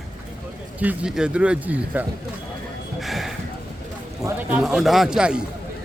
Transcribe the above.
ကြည့်ကြည့်သူတို့ကြည့်ရဒီမှာအောင်ဒါကြိုက်။